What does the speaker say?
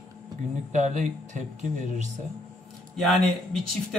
Günlüklerde tepki verirse. Yani bir çifte.